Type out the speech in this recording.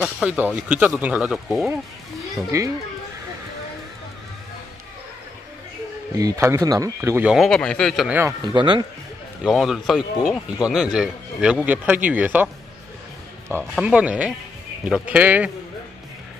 스파이더 이 글자도 좀 달라졌고, 여기 이 단순함, 그리고 영어가 많이 써있잖아요. 이거는 영어도 써있고, 이거는 이제 외국에 팔기 위해서 한 번에 이렇게.